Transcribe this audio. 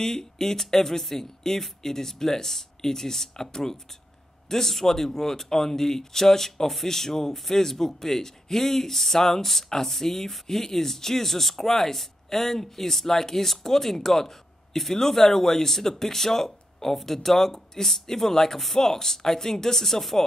We eat everything. If it is blessed, it is approved. This is what he wrote on the church official Facebook page. He sounds as if he is Jesus Christ and it's like he's quoting God. If you look very well, you see the picture of the dog. It's even like a fox. I think this is a fox.